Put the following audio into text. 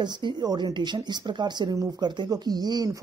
Orientation इस प्रकार से रिमूव करते हैं क्योंकि ये।